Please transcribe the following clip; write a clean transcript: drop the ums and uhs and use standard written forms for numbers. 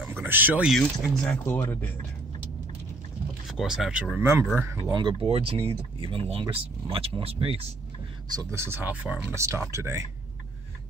I'm going to show you exactly what I did. Of course, I have to remember longer boards need even longer, much more space. So this is how far I'm going to stop today.